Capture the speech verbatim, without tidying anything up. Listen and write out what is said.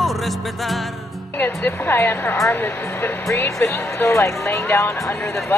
Respetar. A zip tie on her arm that's just been freed, but she's still like laying down under the bus.